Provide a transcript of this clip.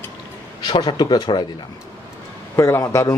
শসার টুকরা ছড়াই দিলাম। হয়ে গেল আমার দারুণ।